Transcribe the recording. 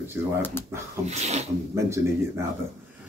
Which is why I'm mentioning it now that.